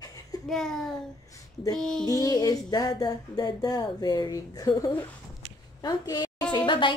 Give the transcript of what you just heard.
The D is da da da da. Very good. Okay. Say bye-bye.